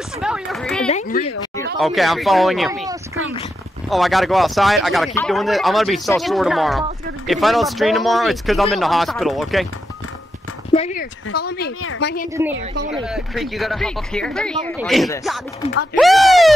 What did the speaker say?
Smell your feet. Thank you. Okay, I'm following you. Oh, I gotta go outside. I gotta keep doing this. I'm gonna be so sore tomorrow. If I don't stream tomorrow, it's because I'm in the hospital, okay? Right here. Follow me. My hand's in the air. Follow me. Creek, you gotta hop up here. Onto this. Woo!